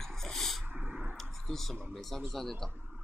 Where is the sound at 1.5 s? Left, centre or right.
Centre.